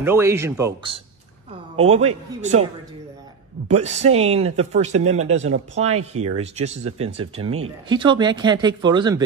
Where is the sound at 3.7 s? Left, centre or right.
Right.